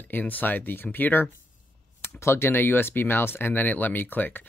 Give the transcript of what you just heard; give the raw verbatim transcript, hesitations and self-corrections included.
Inside the computer, plugged in a U S B mouse, and then it let me click.